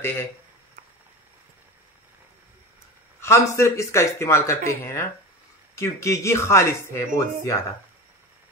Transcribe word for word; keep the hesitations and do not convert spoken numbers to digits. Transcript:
हैं। हम सिर्फ इसका इस्तेमाल करते हैं ना, क्योंकि ये खालिस है बहुत ज़्यादा।